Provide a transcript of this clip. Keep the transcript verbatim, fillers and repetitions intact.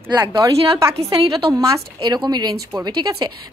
লাগবে। অরিজিনাল পাকিস্তানিটা তো মাস্ট এরকমই রেঞ্জ পড়বে, ঠিক আছে?